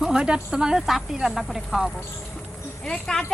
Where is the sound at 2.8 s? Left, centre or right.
Centre.